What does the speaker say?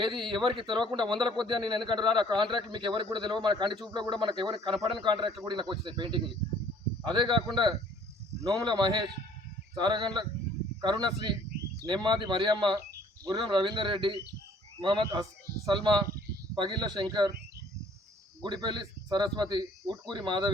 ఏది ఎవరికి తెలియకుండా వందల కొద్ది అని నేను ఎందుకంటున్నారు, ఆ కాంట్రాక్ట్ మీకు ఎవరికి కూడా తెలియదు. మన కంటి చూపులో కూడా మనకు ఎవరికి కనపడని కాంట్రాక్ట్ కూడా నాకు వచ్చినాయి పెయింటింగ్. అదే కాకుండా నోముల మహేష్, సారగండ్ల కరుణశ్రీ, నెమ్మాది మరియమ్మ, గుర్రం రవీందర్ రెడ్డి, మహమ్మద్ సల్మా, పగిళ్ళ శంకర్, గుడిపల్లి సరస్వతి, ఊట్కూరి మాధవి.